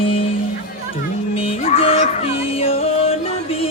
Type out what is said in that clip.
তুমি যে প্রিয় নবী।